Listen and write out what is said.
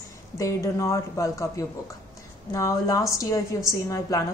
They do not bulk up your book. Now last year, if you've seen my planner